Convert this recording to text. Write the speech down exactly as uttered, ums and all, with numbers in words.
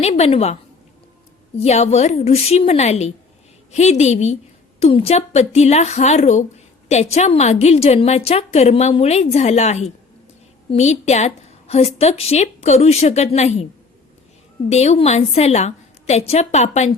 बनवा. यावर ऋषी म्हणाले, हे देवी, तुमच्या पतीला हा रोग त्याच्या मागील जन्माच्या कर्मामुळे झाला आहे. मी त्यात हस्तक्षेप करू शकत नाही. देव माणसाला त्याच्या पापांच्या.